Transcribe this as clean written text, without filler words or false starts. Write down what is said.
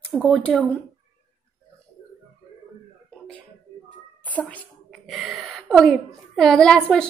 Go to home. Okay. Sorry. Okay, the last question.